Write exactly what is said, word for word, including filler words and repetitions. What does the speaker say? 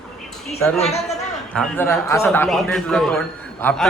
तरुण, थांब जरा, असं दाखवून दे तुझं तोंड. आपला.